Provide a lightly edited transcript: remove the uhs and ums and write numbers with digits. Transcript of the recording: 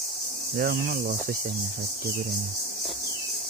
মনে লস হয়েছে আমি 60 করে।